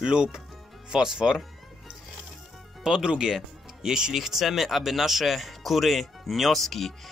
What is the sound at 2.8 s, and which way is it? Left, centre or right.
Speech, centre.